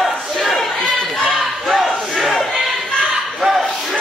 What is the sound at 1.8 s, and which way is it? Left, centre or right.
Battle cry, centre.